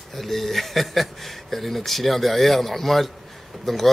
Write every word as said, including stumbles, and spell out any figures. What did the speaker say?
Il y a les, il y a les Noctiliens derrière, normal. Donc voilà.